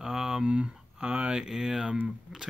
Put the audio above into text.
I am